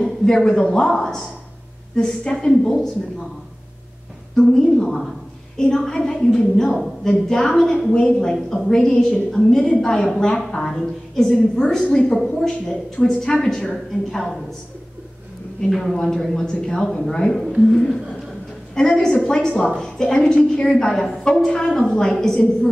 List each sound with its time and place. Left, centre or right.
0.0 s a woman's voice: centre
4.4 s a woman's voice: centre
15.7 s a woman's voice: centre